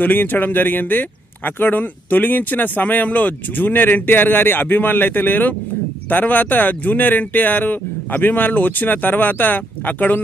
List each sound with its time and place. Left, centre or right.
0.0 s speech: left